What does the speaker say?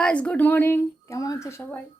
Guys, good morning, কেমন আছে সবাই?